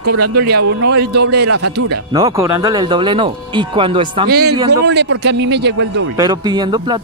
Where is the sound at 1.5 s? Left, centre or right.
Right.